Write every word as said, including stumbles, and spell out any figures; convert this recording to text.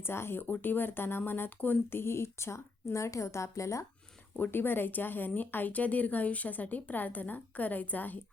आहे. ओटी भरताना मनात कोणतीही इच्छा न ठेवता आपल्याला ओटी भरायची आहे आणि आईच्या दीर्घायुष्यासाठी प्रार्थना करायचं आहे.